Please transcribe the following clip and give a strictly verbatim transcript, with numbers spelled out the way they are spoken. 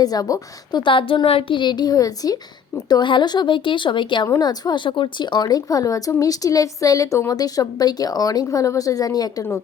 যাব, তো তার জন্য আর কি রেডি হয়েছি। তো হ্যালো সবাইকে, সবাই কেমন আছো? আশা করছি অনেক ভালো আছো। মিষ্টি লাইফস্টাইলে তোমাদের সবাইকে অনেক ভালোবাসা জানিয়ে একটা নতুন।